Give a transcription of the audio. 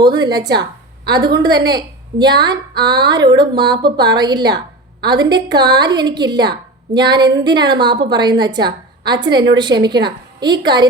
തോന്നുന്നില്ല അച്ഛാ. അതുകൊണ്ട് തന്നെ ഞാൻ ആരോടും മാപ്പ് പറയില്ല. അതിന്റെ കാര്യം എനിക്കില്ല. ഞാൻ എന്തിനാണ് മാപ്പ് പറയുന്നത് അച്ഛാ? അച്ഛൻ എന്നോട് ക്ഷമിക്കണം. ഈ കാര്യം.